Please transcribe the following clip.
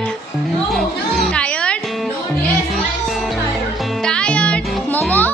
No. Tired? No. Yes, I'm so tired. Tired? Momo?